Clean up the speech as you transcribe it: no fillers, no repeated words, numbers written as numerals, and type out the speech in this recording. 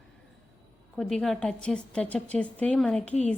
కొద్దిగా టచ్అప్ చేస్తే మనకి.